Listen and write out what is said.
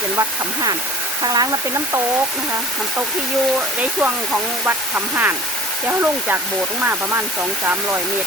เป็นวัดคำห่านข้างล่างมันเป็นน้ำตกนะคะ น้ำตกที่อยู่ในช่วงของวัดคำห่านที่เขาลงจากโบสถ์ลงมาประมาณ200-300 เมตร